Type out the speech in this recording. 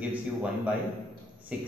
Gives you 1 by 6.